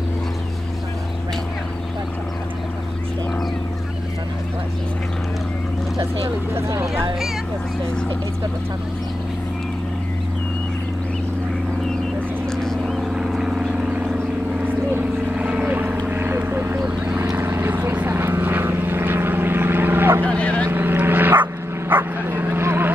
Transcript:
Because he will know, he'll just do, he's good with tunnels.